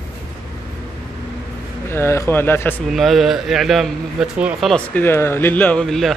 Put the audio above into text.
يا اخوان لا تحسبوا انه هذا اعلام مدفوع، خلاص كذا لله وبالله.